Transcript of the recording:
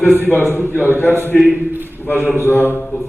Festiwal Sztuki Lalkarskiej uważam za